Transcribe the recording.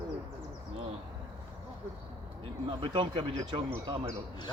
No. I na Bytomkę będzie ciągnął tam.